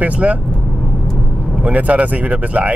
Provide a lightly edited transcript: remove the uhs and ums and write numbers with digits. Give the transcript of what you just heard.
Bisschen. Und jetzt hat er sich wieder ein bisschen.